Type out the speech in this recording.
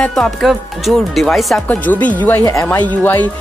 तो आपका जो डिवाइस है, आपका जो भी UI है, MIUI,